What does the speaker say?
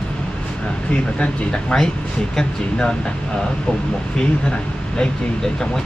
Khi mà các anh chị đặt máy thì các anh chị nên đặt ở cùng một phía như thế này để chi, để trong quá